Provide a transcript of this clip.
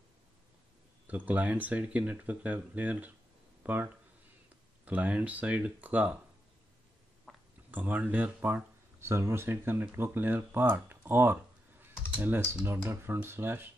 तो client side की network layer part, client side का command layer part, server side का network layer part और ls dot dot front slash।